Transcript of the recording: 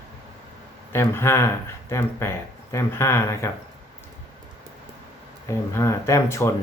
แต้ม 5 แต้ม 8 แต้ม 5 นะครับ แต้ม 5 แต้มชน